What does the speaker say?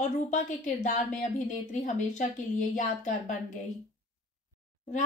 और रूपा के किरदार में अभिनेत्री हमेशा के लिए यादगार बन गई।